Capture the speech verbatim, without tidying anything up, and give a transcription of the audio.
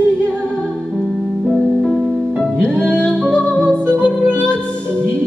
Невозвратимые.